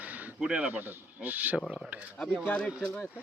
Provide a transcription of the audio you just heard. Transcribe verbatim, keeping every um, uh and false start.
पुण्याला पाठवतो. ओके. शेवाळवाडी. अभी क्या रेट चल रहा है सर?